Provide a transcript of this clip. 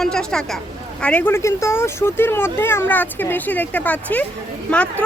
50 টাকা। আর এগুলো কিন্তু সুতির মধ্যে আমরা আজকে বেশি দেখতে পাচ্ছি, মাত্র।